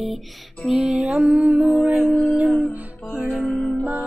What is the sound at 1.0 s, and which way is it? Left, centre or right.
Music, right.